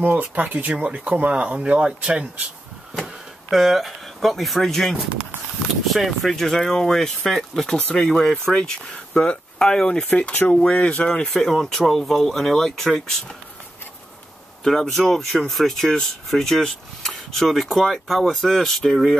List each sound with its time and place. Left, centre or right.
0.0 s speech: right
3.0 s speech: centre
10.0 s speech: left
11.3 s speech: centre
14.6 s speech: centre